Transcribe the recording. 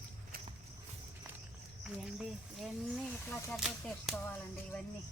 ఇవన్నీ ఇట్లా చెగ్గొట్టేసుకోవాలండి ఇవన్నీ.